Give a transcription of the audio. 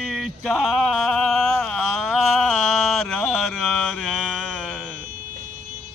रे।